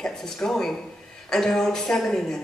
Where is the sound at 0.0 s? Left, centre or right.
Centre.